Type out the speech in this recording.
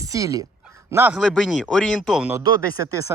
Сілі на глибині орієнтовно до 10 см.